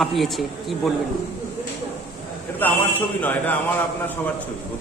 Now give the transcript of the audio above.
কাঁপিয়েছে, কি বলবেন? এটা তো আমার ছবি নয়, এটা আমার আপনার সবার ছবি।